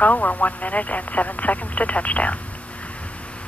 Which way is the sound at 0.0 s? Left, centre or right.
Left.